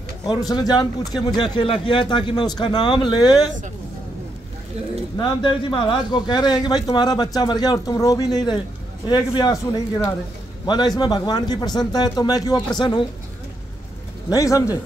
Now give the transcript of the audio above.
और उसने जान पूछ के मुझे अकेला किया है ताकि मैं उसका नाम ले। नामदेव जी महाराज को कह रहे हैं कि भाई तुम्हारा बच्चा मर गया और तुम रो भी नहीं रहे, एक भी आंसू नहीं गिरा रहे। बोला इसमें भगवान की प्रसन्नता है तो मैं क्यों अप्रसन्न हूँ? नहीं समझे?